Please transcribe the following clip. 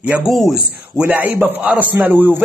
يجوز، ولعيبة في ارسنال.